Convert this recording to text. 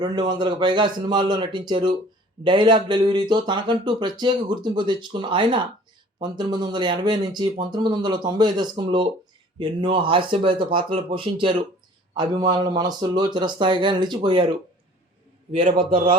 200కు పైగా సినిమాల్లో నటించారు. డైలాగ్ డెలివరీతో తనకంటూ ప్రత్యేక గుర్తింపు తెచ్చుకున్న ఆయన 1980 నుంచి 1990 దశకంలో ఎన్నో హాస్యభరిత పాత్రలు పోషించారు. అభిమానుల మనస్సుల్లో చిరస్థాయిగా నిలిచిపోయారు. వీరభద్రరావు.